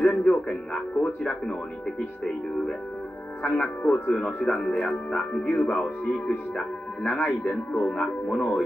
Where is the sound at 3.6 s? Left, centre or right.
Left.